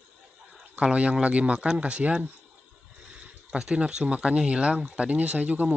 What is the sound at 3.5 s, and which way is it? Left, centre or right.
Speech, right.